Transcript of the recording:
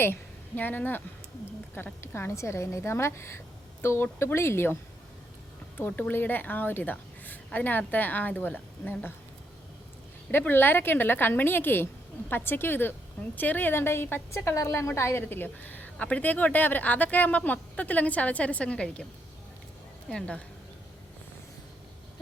ഞാനൊന്ന് കറക്റ്റ് കാണിച്ചു തരാം. ഇത് നമ്മളെ തോട്ടുപുളി ഇല്ലയോ, തോട്ടുപുളിയുടെ ആ ഒരിതാ അതിനകത്ത് ആ ഇതുപോലെ വേണ്ടോ. ഇവിടെ പിള്ളേരൊക്കെ ഉണ്ടല്ലോ, കൺമണിയൊക്കെ പച്ചയ്ക്കും ഇത് ചെറിയ ഏതാണ്ട് ഈ പച്ച കളറിൽ അങ്ങോട്ടായി വരത്തില്ലയോ, അപ്പോഴത്തേക്ക് തൊട്ടേ അവർ അതൊക്കെ ആകുമ്പോൾ മൊത്തത്തിലങ്ങ് ചവച്ചരച്ചങ്ങ് കഴിക്കും. വേണ്ടോ.